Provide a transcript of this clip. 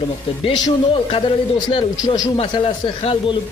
Bormoqda. 5-0, qadrli do'stlar, uchrashuv masalasi hal bo'lib.